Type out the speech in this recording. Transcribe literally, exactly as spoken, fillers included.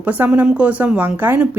ఉపశమనం కోసం వంకాయను.